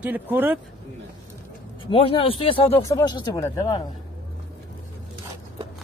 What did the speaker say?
Kelib ko'rib, mashina ustiga savdo qilsa boshqacha bo'ladi-da baribir.